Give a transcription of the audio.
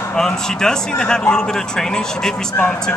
She does seem to have a little bit of training. She did respond to